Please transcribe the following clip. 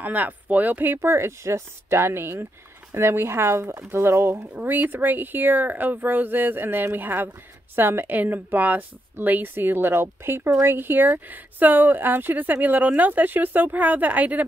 On that foil paper, it's just stunning. And then we have the little wreath right here of roses. And then we have some embossed lacy little paper right here. So she just sent me a little note that she was so proud that I did it.